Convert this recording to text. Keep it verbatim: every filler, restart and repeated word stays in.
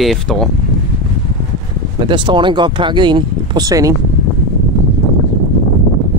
Efterår. Men der står den godt pakket ind i presenning.